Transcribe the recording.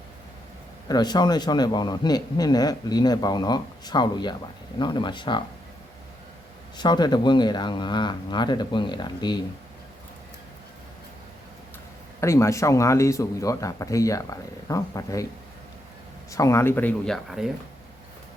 အဲ့တော့6နဲ့6နဲ့ပေါင်းတော့2 2နဲ့4နဲ့ပေါင်းတော့6လို့ရပါတယ်နော်ဒီမှာ6 6ထက်တပွင့်ငယ်တာ5 5ထက်တပွင့်ငယ်တာ4အဲ့ဒီမှာ6 5 4ဆိုပြီးတော့ဒါပဋိရပါတယ်နော်ပဋိ6 5 4ပဋိလို့ရပါတယ်။